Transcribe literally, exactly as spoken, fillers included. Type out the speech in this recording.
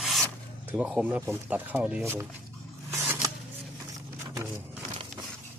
ถือว่าคมนะครับผมตัดเข้าดีครับผม อืม